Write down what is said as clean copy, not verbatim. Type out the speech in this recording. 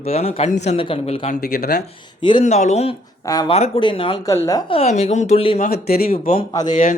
கண் சார்ந்த கணிப்புகள் காண்பிக்கின்றன. இருந்தாலும் வரக்கூடிய நாட்களில் மிகவும் துல்லியமாக தெரிவிப்போம். அது.